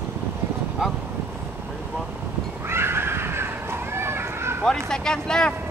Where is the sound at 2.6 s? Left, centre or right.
Right.